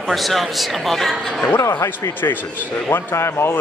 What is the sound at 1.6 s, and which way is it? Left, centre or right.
Speech, left.